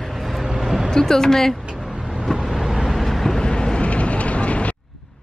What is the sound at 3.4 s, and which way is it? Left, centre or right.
Vehicle, left.